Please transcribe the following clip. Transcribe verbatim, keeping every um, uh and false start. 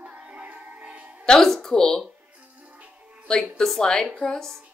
That was cool. Like the slide across.